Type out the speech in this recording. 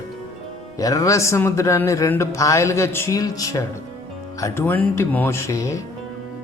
ఎర్ర సముద్రాన్ని రెండు పాయలుగా చీల్చాడు. అటువంటి మోషే.